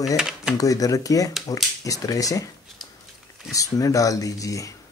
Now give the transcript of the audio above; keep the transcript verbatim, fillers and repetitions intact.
है इनको इधर रखिए और इस तरह से इसमें डाल दीजिए।